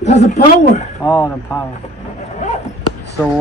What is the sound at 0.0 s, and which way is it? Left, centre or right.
Speech, left.